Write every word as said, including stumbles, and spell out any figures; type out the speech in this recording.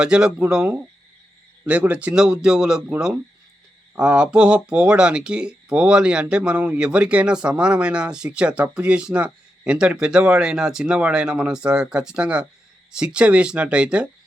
ప్రజలకు కూడా లేకుంటే చిన్న ఉద్యోగులకు కూడా ఆ అపోహ పోవడానికి పోవాలి అంటే మనం ఎవరికైనా సమానమైన శిక్ష, తప్పు చేసిన ఎంతటి పెద్దవాడైనా చిన్నవాడైనా మనం ఖచ్చితంగా శిక్ష వేసినట్టయితే.